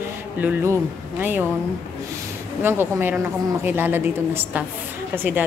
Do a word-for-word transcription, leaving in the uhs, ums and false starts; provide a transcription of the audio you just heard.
Lulu. Ngayon, ewan ko kung meron akong makilala dito na staff. Kasi dati